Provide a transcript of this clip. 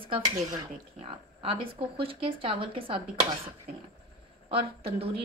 इसका फ्लेवर देखें आप इसको खुश्क चावल के साथ भी खा सकते हैं और तंदूरी।